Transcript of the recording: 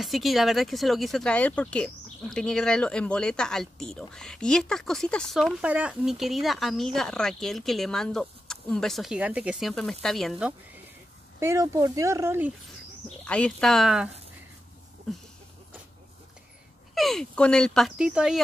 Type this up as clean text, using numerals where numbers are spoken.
Así que la verdad es que se lo quise traer porque tenía que traerlo en boleta al tiro. Y estas cositas son para mi querida amiga Raquel, que le mando un beso gigante, que siempre me está viendo. Pero por Dios, Rolly, ahí está con el pastito ahí.